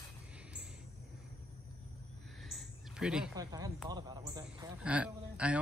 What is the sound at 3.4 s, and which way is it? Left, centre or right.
A man's voice, centre.